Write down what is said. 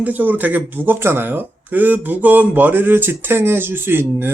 상대적으로 되게 무겁잖아요. 그 무거운 머리를 지탱해 줄 수 있는